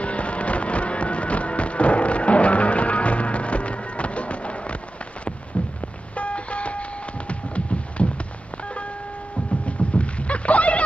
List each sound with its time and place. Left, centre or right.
0.0 s music: left
5.5 s vehicle: left
6.1 s music: left
8.6 s vehicle: left
9.6 s rowboat: left